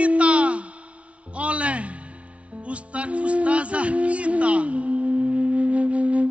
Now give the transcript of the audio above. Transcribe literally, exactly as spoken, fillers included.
Kita oleh ustadz ustazah kita.